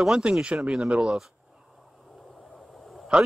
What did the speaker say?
One thing you shouldn't be in the middle of. How